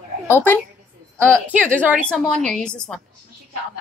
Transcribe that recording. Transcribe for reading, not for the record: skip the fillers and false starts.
Open? Here, there's already some on here. Use this one.